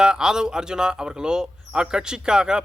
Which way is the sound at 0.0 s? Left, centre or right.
Centre.